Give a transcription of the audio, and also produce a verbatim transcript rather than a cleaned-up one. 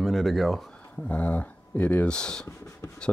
A minute ago, uh, it is.